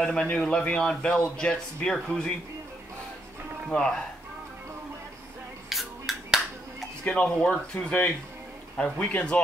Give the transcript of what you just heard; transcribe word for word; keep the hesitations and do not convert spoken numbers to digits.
To my new Le'Veon Bell Jets beer koozie. Ah. Just getting off of work Tuesday. I have weekends off.